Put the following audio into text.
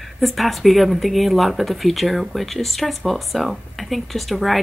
This past week I've been thinking a lot about the future, which is stressful, so I think just a variety.